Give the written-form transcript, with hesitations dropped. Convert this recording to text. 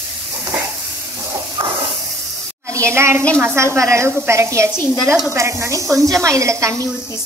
அது எல்லா இடத்துலையும் மசால் படுற அளவுக்கு பெரட்டியாச்சு. இந்த அளவுக்கு பெரட்டினோடனே கொஞ்சமாக இதில் தண்ணி ஊற்றி.